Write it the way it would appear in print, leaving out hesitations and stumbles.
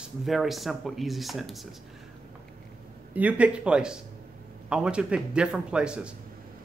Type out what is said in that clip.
Very simple, easy sentences. You pick your place. I want you to pick different places.